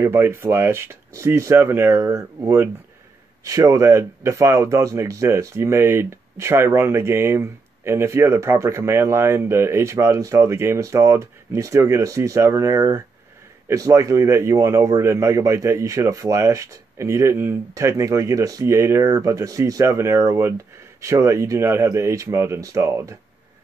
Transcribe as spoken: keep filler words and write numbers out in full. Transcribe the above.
Megabyte flashed. C seven error would show that the file doesn't exist. You may try running the game, and if you have the proper command line, the H mod installed, the game installed, and you still get a C seven error, it's likely that you went over the megabyte that you should have flashed, and you didn't technically get a C eight error, but the C seven error would show that you do not have the H mod installed.